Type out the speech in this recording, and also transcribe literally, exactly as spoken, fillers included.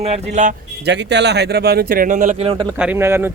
జిల్లా జగిత్యాల హైదరాబాద్ నుంచి రెండు వందల కిలోమీటర్లు, కరీంనగర్ నుంచి.